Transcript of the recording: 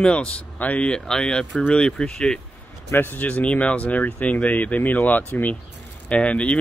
Emails, I really appreciate messages and emails and everything. They mean a lot to me. And even